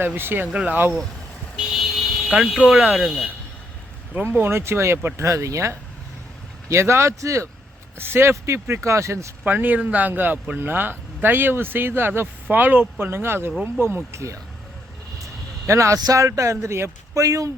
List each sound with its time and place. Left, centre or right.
0.2 s speech: right
0.5 s speech: centre
1.5 s vehicle: centre
2.6 s speech: centre
4.1 s speech: right
7.9 s speech: right
9.4 s speech: right
15.2 s a sound: right
16.0 s speech: right